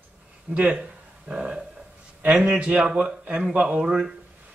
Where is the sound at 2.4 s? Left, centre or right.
Right.